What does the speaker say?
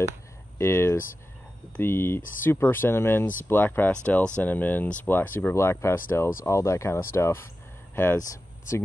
Is the super cinnamons, black pastel cinnamons, super black pastels, all that kind of stuff has